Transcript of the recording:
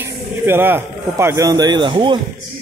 Esperar propaganda aí da rua.